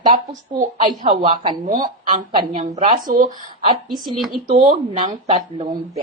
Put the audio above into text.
Tapos po ay hawakan mo ang kanyang braso at pisilin ito ng 3 beses.